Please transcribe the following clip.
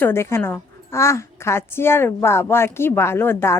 দেখে নাও। আহ খাচ্ছি আর বাবা কি ভালো, দারুণ।